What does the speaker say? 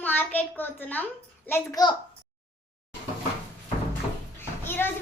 Market పోతున్నాం. Let's go. ఈరోజు.